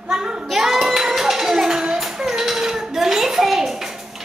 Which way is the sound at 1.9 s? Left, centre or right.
Centre.